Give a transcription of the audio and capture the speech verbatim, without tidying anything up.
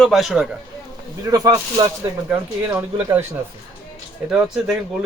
বাইশশো টাকা। ভিডিওটা first to last দেখবেন, কারণ কি এখানে অনেকগুলো কালেকশন আছে। এটা হচ্ছে দেখেন গোল্ডেন।